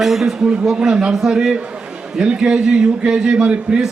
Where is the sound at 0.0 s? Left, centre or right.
Centre.